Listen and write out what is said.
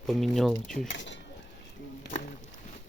Поміняли, чуєш?